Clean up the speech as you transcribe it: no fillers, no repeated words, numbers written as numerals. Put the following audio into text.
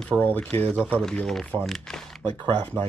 For all the kids. I thought it'd be a little fun, like craft night.